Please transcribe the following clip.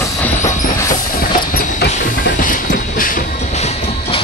(no speech)